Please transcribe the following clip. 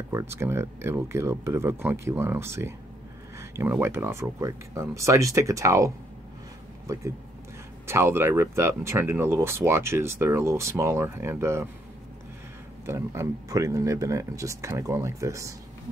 Where it'll get a bit of a clunky line. I'll see. I'm gonna wipe it off real quick. So I just take a towel, like a towel that I ripped up and turned into little swatches that are a little smaller, and then I'm putting the nib in it and just kind of going like this.